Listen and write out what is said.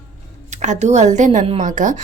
ಅದು ಅಲ್ಲದೆ ನನ್ನ ಮಗ.